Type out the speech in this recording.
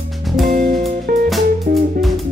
(no speech)